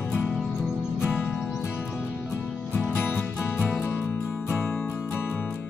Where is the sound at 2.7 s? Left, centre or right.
Left.